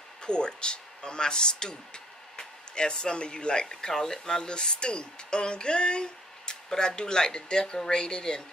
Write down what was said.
porch, or my stoop, as some of you like to call it, my little stoop, okay? But I do like to decorate it and